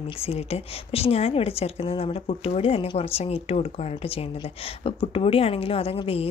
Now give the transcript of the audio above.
മിക്സിയിലിട്ട്. പക്ഷേ ഞാനിവിടെ ചേർക്കുന്നത് നമ്മുടെ പുട്ടുപൊടി തന്നെ കുറച്ചങ്ങ് ഇട്ട് കൊടുക്കുകയാണ് കേട്ടോ ചെയ്യേണ്ടത്. അപ്പോൾ പുട്ടുപൊടിയാണെങ്കിലും അതങ്ങ്.